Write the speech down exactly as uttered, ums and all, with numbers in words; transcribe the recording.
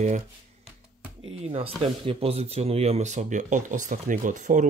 I następnie pozycjonujemy sobie od ostatniego otworu.